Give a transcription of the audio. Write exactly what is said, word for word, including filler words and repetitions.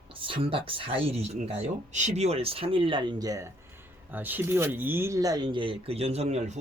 삼 박 사 일인가요? 십이월 삼 일 날 이제 십이월 이 일 날 이제 그 윤석열